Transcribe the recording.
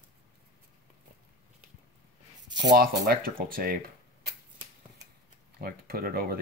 Cloth electrical tape. I like to put it over